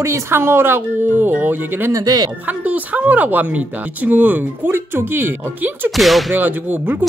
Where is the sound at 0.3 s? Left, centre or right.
Right.